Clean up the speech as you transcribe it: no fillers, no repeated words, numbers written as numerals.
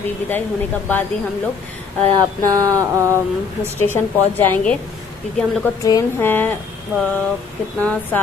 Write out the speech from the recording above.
विदाई होने के बाद ही हम लोग अपना स्टेशन पहुंच जाएंगे, क्योंकि हम लोग का ट्रेन है कितना।